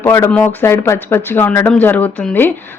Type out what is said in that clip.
పోవడము, ఒక సైడ్ పచ్చి పచ్చిగా ఉండడం జరుగుతుంది.